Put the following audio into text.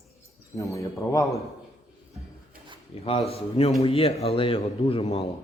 В ньому є провали. І газ в ньому є, але його дуже мало.